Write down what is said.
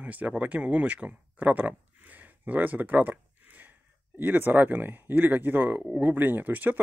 А по таким луночкам, кратерам. Называется это кратер. Или царапины, или какие-то углубления. То есть это